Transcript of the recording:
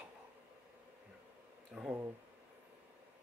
然后。